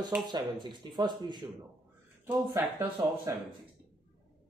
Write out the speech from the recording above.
Of 760, first we should know. So factors of 760.